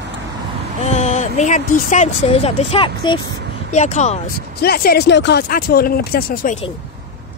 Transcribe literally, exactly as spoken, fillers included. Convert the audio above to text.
Uh, they have these sensors that detect if there are cars. So let's say there's no cars at all and the pedestrian's waiting.